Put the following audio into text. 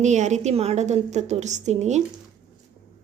ಯಾವ ರೀತಿ ಮಾಡೋದಂತ ತೋರಿಸ್ತೀನಿ.